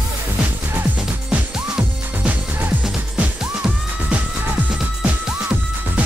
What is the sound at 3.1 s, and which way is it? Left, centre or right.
Music, right.